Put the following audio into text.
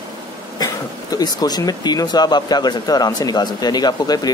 तो इस क्वेश्चन में तीनों से आप क्या कर सकते हो, आराम से निकाल सकते हो। यानी कि आपको कहीं।